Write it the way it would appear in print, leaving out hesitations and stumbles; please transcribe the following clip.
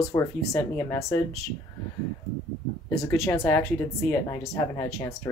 For if you sent me a message, there's a good chance I actually did see it and I just haven't had a chance to